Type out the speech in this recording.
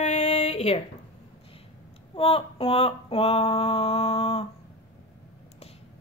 Right here. Wah, wah, wah.